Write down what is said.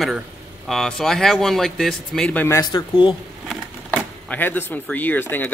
So I have one like this. It's made by Mastercool. I had this one for years. I think I